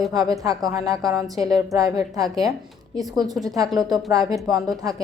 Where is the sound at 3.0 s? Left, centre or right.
Centre.